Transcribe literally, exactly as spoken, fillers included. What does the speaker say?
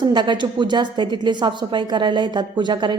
संध्याकाळची पूजा असते, तिथली साफसफाई करायला येतात, पूजा करायला.